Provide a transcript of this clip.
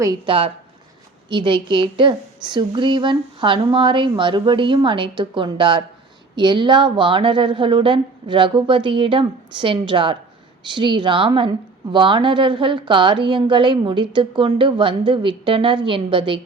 வைத்தார். இதைக் கேட்டு சுக்ரீவன் ஹனுமாரை மறுபடியும் அணைத்துக் கொண்டார். எல்லா வானரர்களுடன் ரகுபதியிடம் சென்றார். ஸ்ரீராமன் வானரர்கள் காரியங்களை முடித்துக்கொண்டு வந்து விட்டனர் என்பதைக்.